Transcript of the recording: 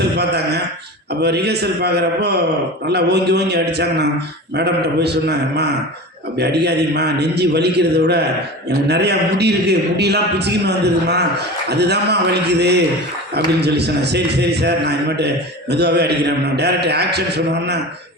பார்த்தாங்க. அப்போ ரிஹர்சல் பார்க்குறப்போ நல்லா ஓங்கி ஓங்கி அடித்தாங்க. நான் மேடம்கிட்ட போய் சொன்னேன், அம்மா அப்படி அடிக்காதீங்கம்மா, நெஞ்சு வலிக்கிறத விட எனக்கு நிறையா முடி இருக்குது, முடியெல்லாம் பிச்சுக்கின்னு வந்துடுதுமா, அதுதாம்மா வலிக்குது அப்படின்னு சொல்லி சொன்னேன். சரி சரி சார், நான் இனிமேட்டு மெதுவாகவே அடிக்கிறேன். நான் டேரக்டர் ஆக்ஷன் சொன்னோன்னா.